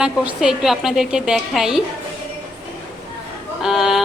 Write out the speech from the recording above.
করছে, একটু আপনাদেরকে দেখাই।